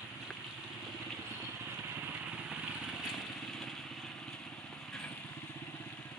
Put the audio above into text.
(no speech)